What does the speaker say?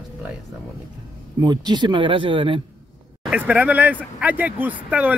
Las playas están bonitas. Muchísimas gracias, Daniel. Esperando les haya gustado.